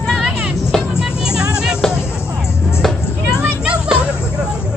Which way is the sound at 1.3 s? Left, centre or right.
Centre.